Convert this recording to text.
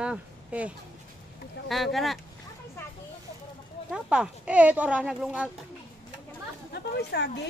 Ah, eh. Ah, kana. Napa? Eh, ito ara naglungag. Napa may saging?